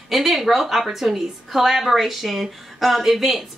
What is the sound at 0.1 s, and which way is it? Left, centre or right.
A woman's voice, centre.